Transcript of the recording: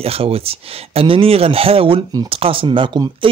اخواتي، انني غنحاول نتقاسم معكم.